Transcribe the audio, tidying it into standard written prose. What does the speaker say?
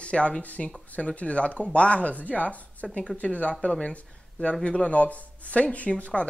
CA25 sendo utilizado com barras de aço, você tem que utilizar pelo menos 0,9 centímetros quadrados.